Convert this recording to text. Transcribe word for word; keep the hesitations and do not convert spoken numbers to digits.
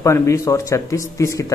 छप्पन बीस और छत्तीस तीस की।